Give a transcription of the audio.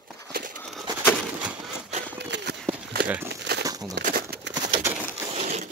Okay, hold on.